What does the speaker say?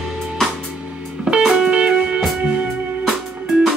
(no speech)